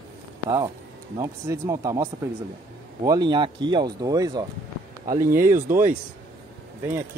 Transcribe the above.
Tá, ó. Não precisei desmontar. Mostra pra eles ali, ó. Vou alinhar aqui, ó, os dois, ó. Alinhei os dois. Vem aqui.